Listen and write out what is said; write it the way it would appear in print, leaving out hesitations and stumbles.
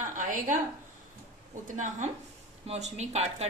आएगा उतना हम मौसमी काट कर।